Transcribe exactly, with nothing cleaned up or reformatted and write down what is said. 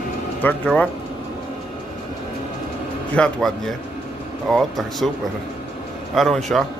Tak działa? Siad ładnie. O, tak, super. A Ronsia?